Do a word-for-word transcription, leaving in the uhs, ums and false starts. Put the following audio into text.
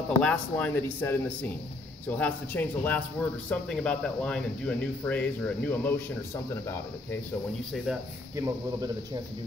The last line that he said in the scene. So he'll have to change the last word or something about that line and do a new phrase or a new emotion or something about it, okay? So when you say that, give him a little bit of a chance to do